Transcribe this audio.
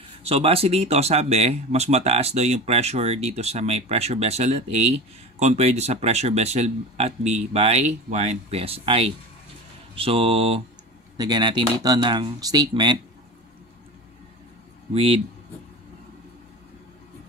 So, base dito, sabi, mas mataas daw yung pressure dito sa may pressure vessel at A compared sa pressure vessel at B by 1 PSI. So, lagyan natin dito ng statement with